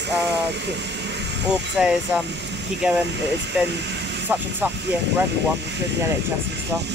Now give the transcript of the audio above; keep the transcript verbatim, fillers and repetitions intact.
Uh, keep, all I can say is um, keep going. It's been such a tough year for everyone, including the N H S and stuff.